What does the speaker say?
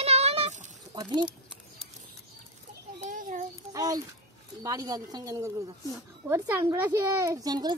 কদিনই এই বাড়ি গাড়ি স্নান করে। ওর চান করা শেষ। স্নান করে।